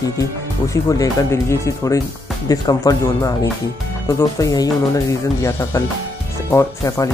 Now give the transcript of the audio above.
की थी, उसी को लेकर दिलजीत सी थोड़ी डिस्कम्फर्ट जोन में आ गई थी। तो दोस्तों यही उन्होंने रीज़न दिया था कल और शेफाली।